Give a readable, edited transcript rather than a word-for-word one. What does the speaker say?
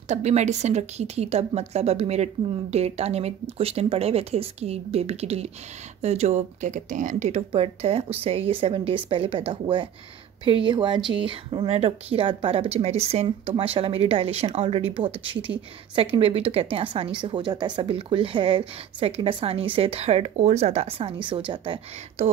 तब भी मेडिसिन रखी थी। तब मतलब अभी मेरे डेट आने में कुछ दिन पड़े हुए थे, इसकी बेबी की जो क्या कहते हैं date of birth है उससे ये 7 डेज़ पहले पैदा हुआ है। फिर ये हुआ जी, उन्होंने रखी रात 12 बजे मेडिसिन, तो माशाल्लाह मेरी डायलेशन ऑलरेडी बहुत अच्छी थी। सेकंड बेबी तो कहते हैं आसानी से हो जाता है, ऐसा बिल्कुल है, सेकंड आसानी से, थर्ड और ज़्यादा आसानी से हो जाता है। तो।